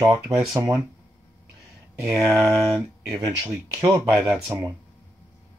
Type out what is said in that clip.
Stalked by someone and eventually killed by that someone.